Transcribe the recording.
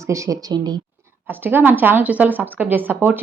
Share చేయండి. ఫస్ట్గా మన ఛానల్ చూసే వాళ్ళు సబ్స్క్రైబ్ చేసి సపోర్ట్.